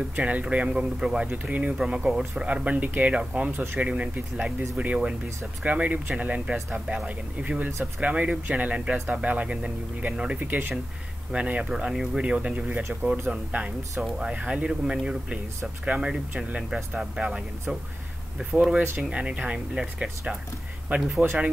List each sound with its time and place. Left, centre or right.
0.2 s speech: right
1.4 s speech: right
1.7 s speech: centre
3.5 s speech: right
3.8 s speech: centre
10.4 s speech: right
11.7 s speech: centre
12.2 s speech: centre